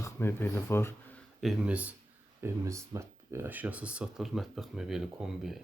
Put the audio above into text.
Mebeli var. Evimiz əşyasız satılır. Mətbəx mebeli, kombi.